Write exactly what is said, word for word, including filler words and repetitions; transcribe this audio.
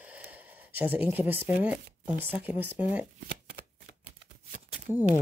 She has an incubus spirit or succubus spirit. Hmm.